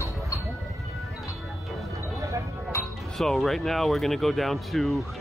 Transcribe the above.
So right now we're going to go down to